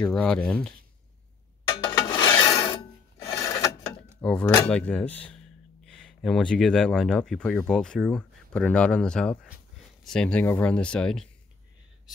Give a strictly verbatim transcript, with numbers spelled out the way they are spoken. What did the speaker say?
Your rod end over it like this. And once you get that lined up, you put your bolt through, put a knot on the top. Same thing over on this side.